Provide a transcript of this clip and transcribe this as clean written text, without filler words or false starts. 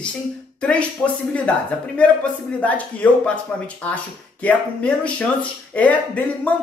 Existem três possibilidades. A primeira possibilidade, que eu particularmente acho que é com menos chances, é dele manter